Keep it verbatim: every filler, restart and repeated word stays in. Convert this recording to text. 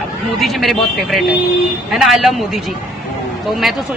मोदी जी मेरे बहुत फेवरेट है, है ना? I love Modi ji. तो मैं तो सोच।